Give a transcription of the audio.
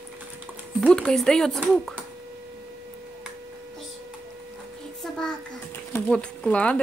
Будка издает звук. Собака. Вот вкладыш.